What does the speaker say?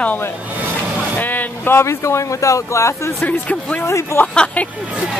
Helmet. And Bobby's going without glasses, so he's completely blind.